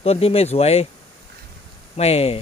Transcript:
ต้นที่ไม่สวย ไม่